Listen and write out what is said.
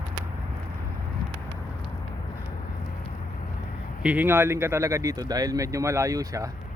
Hihingalin ka talaga dito dahil medyo malayo siya.